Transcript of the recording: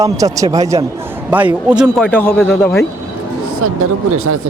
দাম চাচ্ছে ভাইজান। ভাই ওজন কয়টা হবে দাদা ভাই? 4টার উপরে, 4.5।